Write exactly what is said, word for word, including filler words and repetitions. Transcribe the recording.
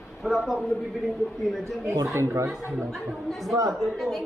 Wala pa akong nabibiling kurtina dyan. Curtain rod? Wala pa. Rod, ito.